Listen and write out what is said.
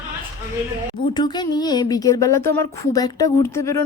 বুটুকে নিয়ে বিকেলবেলা তো আমার খুব একটা ঘুরতে বেরোনো।